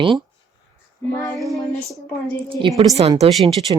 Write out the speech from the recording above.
మారు మనసు పొందితిరని ఇప్పుడు సంతోషించుచున్నారు.